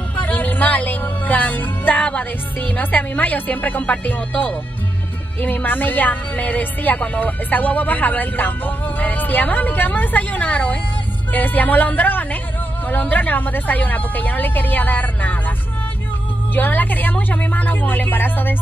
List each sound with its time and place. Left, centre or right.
0.1 s music: left
2.1 s speech: left
16.5 s speech: left